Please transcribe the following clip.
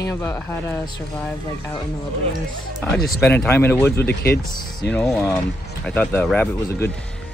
About how to survive like out in the wilderness. I just spending time in the woods with the kids, you know. I thought the rabbit was a good